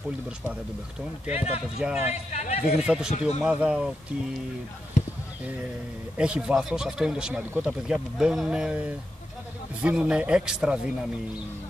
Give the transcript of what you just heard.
Πολύ την προσπάθεια των παιχτών και από τα παιδιά. Δείχνει φέτος ότι η ομάδα ότι έχει βάθος, αυτό είναι το σημαντικό. Τα παιδιά που μπαίνουν δίνουν έξτρα δύναμη.